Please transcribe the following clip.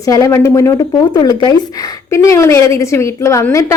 ചില വണ്ടി മുന്നോട്ട് പോകത്തുള്ളൂ ഗൈസ്. പിന്നെ ഞങ്ങൾ നേരെ തിരിച്ച് വീട്ടിൽ വന്നിട്ട്.